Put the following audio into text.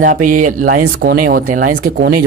जहाँ पे ये लाइंस कोने होते हैं, लाइंस के कोने।